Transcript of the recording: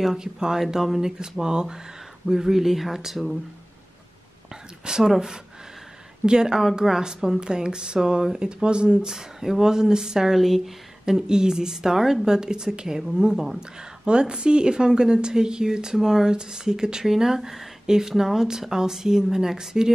Occupied, Dominic as well. We really had to sort of get our grasp on things, so it wasn't necessarily an easy start, but it's okay, we'll move on. Let's see if I'm gonna take you tomorrow to see Katrina. If not, I'll see you in my next video.